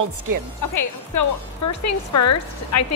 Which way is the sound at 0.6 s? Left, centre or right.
Left.